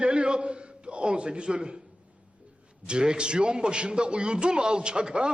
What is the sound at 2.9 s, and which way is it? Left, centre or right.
A man's voice, right.